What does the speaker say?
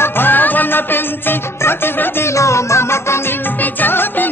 భావన పెంచి ప్రతి హృదిలో మమత నింపి జాతి.